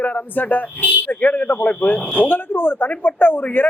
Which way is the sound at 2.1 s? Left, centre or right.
Left.